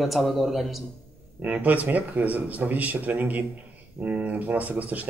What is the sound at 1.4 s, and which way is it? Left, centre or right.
A man's voice, right.